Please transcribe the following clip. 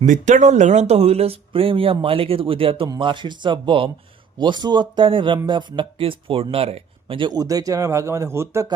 मित्रांनो, लग्न तर होईलच प्रेम या मालिकेत उद्या तो मार्कशीटचा बॉम्ब वसू आत्या आणि रम्या नक्कीच फोडणार आहे. म्हणजे उद्याच्या भागामध्ये होतं.